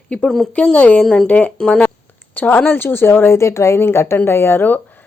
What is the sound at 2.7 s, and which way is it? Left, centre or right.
Speech, left.